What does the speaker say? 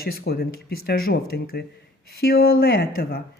Сходинки після жовтенької. Фіолетова.